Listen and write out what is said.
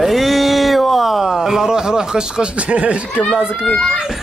أيوه يلا روح روح، خش خش. كيف لازق فيك.